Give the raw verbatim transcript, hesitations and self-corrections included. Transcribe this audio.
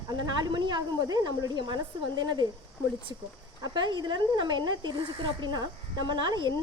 அந்த நாலு மணி ஆகும்போது நம்மளுடைய மனசு வந்து என்னது, முழிச்சுக்கும். அப்போ இதுலேருந்து நம்ம என்ன தெரிஞ்சுக்கிறோம் அப்படின்னா, நம்மளால் என்ன.